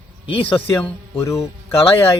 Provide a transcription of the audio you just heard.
ഈ സസ്യം ഒരു കളയായി.